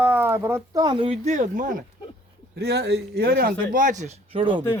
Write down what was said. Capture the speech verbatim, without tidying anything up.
Братан, уйди від мене. Рі- Ігорян, ти бачиш, що робить?